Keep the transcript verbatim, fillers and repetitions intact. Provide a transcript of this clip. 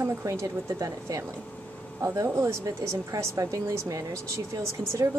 Acquainted with the Bennet family. Although Elizabeth is impressed by Bingley's manners, she feels considerably.